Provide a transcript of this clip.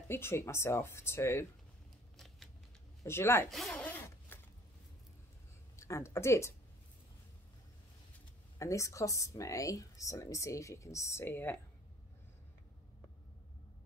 Let me treat myself to a gilet. And I did. And this cost me, so let me see if you can see it.